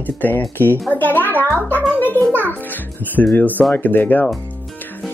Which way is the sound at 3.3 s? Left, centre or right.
Left.